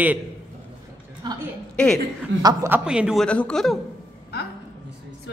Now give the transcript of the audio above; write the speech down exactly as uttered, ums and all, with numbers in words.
Eight. Ah, eight. Eight. Apa apa yang dua tak suka tu? Ah?